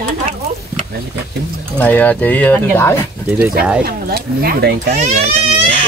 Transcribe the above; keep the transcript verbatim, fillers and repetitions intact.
Cái này chị tiêu chảy. Chị tiêu chảy. Đang cái rồi.